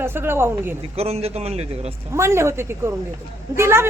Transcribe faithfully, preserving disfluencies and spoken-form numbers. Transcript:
सगळं वाहून गेलं. ती करून देतो म्हणले होते का रस्ता? म्हणले होते ती करून देतो, दिला बी.